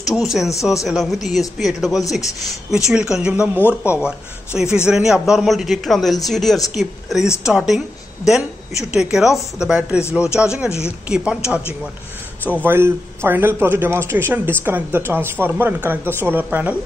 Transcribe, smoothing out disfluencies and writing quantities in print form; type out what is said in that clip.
Two sensors along with ESP8266, which will consume the more power. So if is there any abnormal detected on the LCD or skip restarting, then you should take care of the battery is low charging and you should keep on charging one. So while final project demonstration, disconnect the transformer and connect the solar panel.